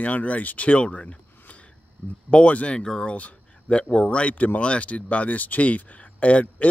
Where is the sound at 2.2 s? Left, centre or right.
Centre.